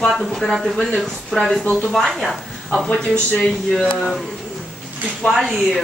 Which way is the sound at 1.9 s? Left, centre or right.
Centre.